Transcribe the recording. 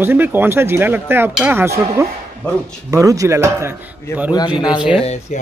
मोहसिन भाई कौन सा जिला लगता है आपका हांसोट को? भरूच। भरूच जिला लगता है। भरूच जिले से।